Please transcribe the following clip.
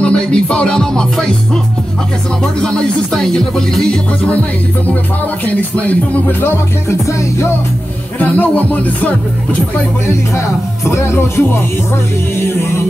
Make me fall down on my face. Huh. I'm casting my burdens, I know you sustain. You never leave me, your presence remain. You fill me with power I can't explain. You fill me with love I can't contain. Yeah. And I know I'm undeserving, but you're faithful anyhow. For that, Lord, you are worthy.